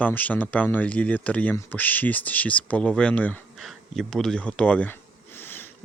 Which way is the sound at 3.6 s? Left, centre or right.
Centre.